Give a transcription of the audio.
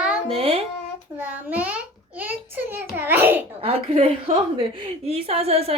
네. 그다음에 1층에 살아요. 아, 그래요? 네. 2444.